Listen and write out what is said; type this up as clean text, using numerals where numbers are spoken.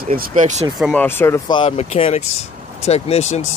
Inspection from our certified mechanics, technicians.